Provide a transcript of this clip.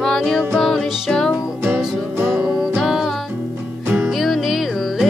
On your bony shoulders, so hold on. You need a